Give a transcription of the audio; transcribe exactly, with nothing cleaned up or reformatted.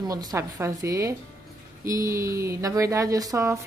Mundo sabe fazer. E, na verdade, eu só